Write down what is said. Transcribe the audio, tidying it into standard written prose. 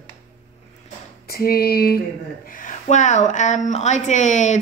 Well, I did.